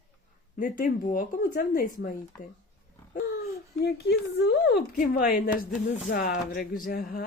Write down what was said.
Не тим боком, оце вниз має йти. О, які зубки має наш динозаврик вже.